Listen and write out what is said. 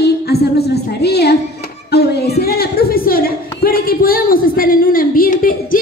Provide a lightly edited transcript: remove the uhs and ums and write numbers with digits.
Hacer nuestras tareas, a obedecer a la profesora para que podamos estar en un ambiente.